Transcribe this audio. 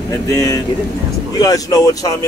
And then you guys know what time it